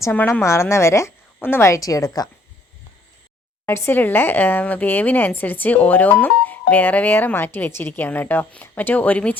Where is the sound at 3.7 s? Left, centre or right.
Left.